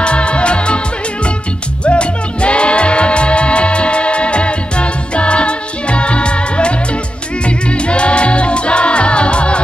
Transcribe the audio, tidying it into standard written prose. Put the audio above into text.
Let me feel it. Let me feel it. Let the sun shine. Let me see. The sun.